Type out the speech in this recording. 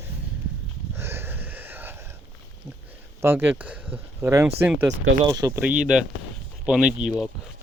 Так як Ремсинтез сказав, що приїде в понеділок.